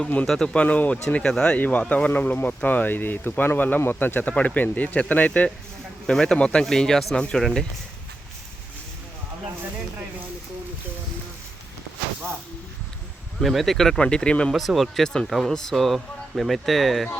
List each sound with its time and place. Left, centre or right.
0.0 s speech: centre
1.5 s speech: left
6.1 s speech: centre
13.4 s speech: centre
14.5 s speech: centre